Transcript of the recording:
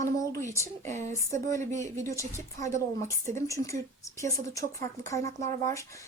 Olduğu için size böyle bir video çekip faydalı olmak istedim. Çünkü piyasada çok farklı kaynaklar var.